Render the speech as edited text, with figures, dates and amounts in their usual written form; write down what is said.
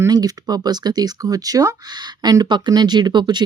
Gift పర్పస్గా తీసుకోవచ్చు. And పక్కనే జీడిపప్పు.